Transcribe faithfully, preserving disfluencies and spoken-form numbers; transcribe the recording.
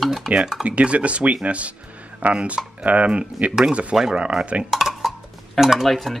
Yeah, it gives it the sweetness and um, it brings the flavour out, I think. And then later.